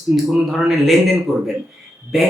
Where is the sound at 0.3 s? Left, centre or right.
Centre.